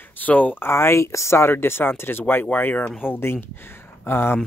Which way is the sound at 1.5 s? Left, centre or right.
Left.